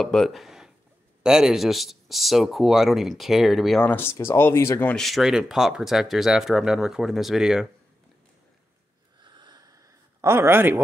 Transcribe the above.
But that is just so cool. I don't even care, to be honest, because all of these are going straight at pop protectors after I'm done recording this video. Alrighty, well,